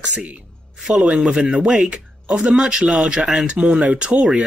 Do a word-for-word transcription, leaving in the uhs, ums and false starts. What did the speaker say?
Following within the wake of the much larger and more notorious.